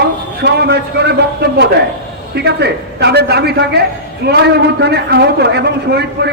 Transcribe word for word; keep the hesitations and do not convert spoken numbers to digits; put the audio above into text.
সমাবেশ করে বক্তব্য দেয়, ঠিক আছে? তাদের দাবি থাকে জুলাই অভ্যুত্থানে আহত এবং শহীদ।